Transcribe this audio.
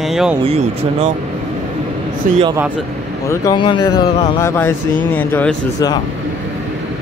1515圈哦，4128次，我是公共列车长，111年9月14号。